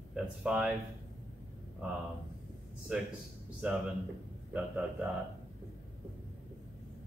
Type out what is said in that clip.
That's 5, 6, 7, dot, dot, dot.